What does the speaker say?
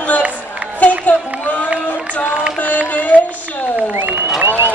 Let's think of world domination.